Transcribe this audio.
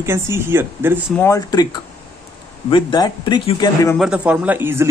You can see here there is a small trick. With that trick you can remember the formula easily.